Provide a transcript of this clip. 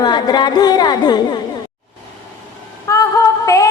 Radhe Radhe. अहो.